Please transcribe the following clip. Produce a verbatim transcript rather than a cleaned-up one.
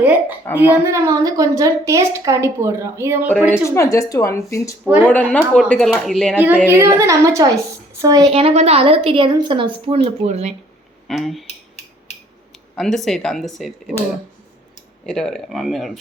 இது வந்து நம்ம வந்து கொஞ்சம் டேஸ்ட்காண்டி போடுறோம். இது உங்களுக்கு ஒரு சும்மா just one pinch போடணும்னா போட்டுக்கலாம், இல்லைன்னா இது இது வந்து நம்ம சாய்ஸ். ஸோ எனக்கு வந்து அளவு தெரியாதுன்னு ஸோ நான் ஸ்பூனில் போடுறேன். ம், அந்த சைடு அந்த சைடு. இரு இரு, மம்மி ஒரு நிமிஷம்.